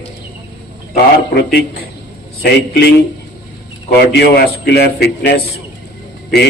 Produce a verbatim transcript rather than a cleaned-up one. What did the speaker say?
তার প্রতীক cycling, cardiovascular fitness.